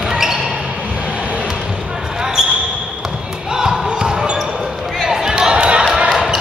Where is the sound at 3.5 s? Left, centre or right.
Centre.